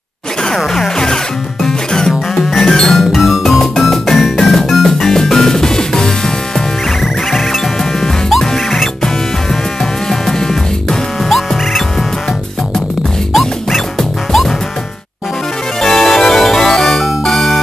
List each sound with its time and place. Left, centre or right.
0.7 s music: centre
3.0 s music: centre
13.3 s music: centre
15.8 s music: centre